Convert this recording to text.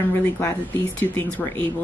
I'm really glad that these two things were able